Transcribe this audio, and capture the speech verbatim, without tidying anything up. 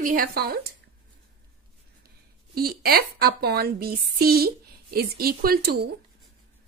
We have found E F upon B C is equal to.